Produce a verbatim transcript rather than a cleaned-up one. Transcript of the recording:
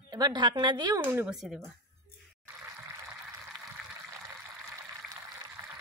এবার ঢাকনা দিয়ে উনুনে বসিয়ে দেবো।